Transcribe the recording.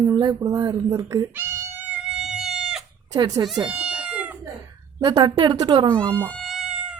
இப்படி தான் இருந்திருக்கு. சரி சரி சரி, இந்த தட்டு எடுத்துகிட்டு வராங்களா அம்மா.